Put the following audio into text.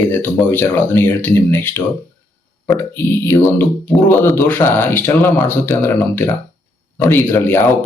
ಇದೆ ತುಂಬ ವಿಚಾರಗಳು, ಅದನ್ನು ಹೇಳ್ತೀನಿ ನಿಮ್ಗೆ ನೆಕ್ಸ್ಟು. ಬಟ್ ಈ ಒಂದು ಪೂರ್ವದ ದೋಷ ಇಷ್ಟೆಲ್ಲ ಮಾಡಿಸುತ್ತೆ ಅಂದರೆ ನಂಬ್ತೀರಾ? ನೋಡಿ, ಇದರಲ್ಲಿ ಯಾವ